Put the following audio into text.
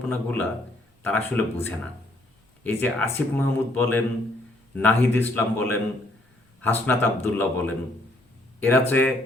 গুলা তারা আসলে বুঝে না। এই যে আসিফ মাহমুদ বলেন, নাহিদ ইসলাম বলেন, হাসনাত আবদুল্লাহ বলেন, এরা যে